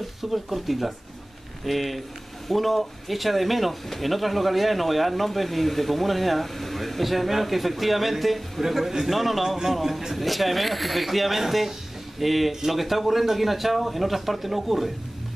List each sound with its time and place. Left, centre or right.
0.2 s speech: centre